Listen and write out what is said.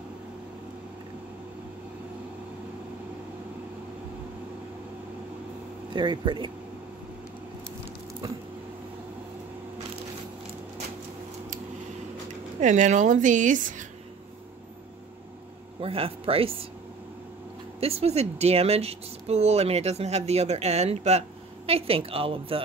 Very pretty. And then all of these were half price. This was a damaged spool. I mean, it doesn't have the other end, but I think all of the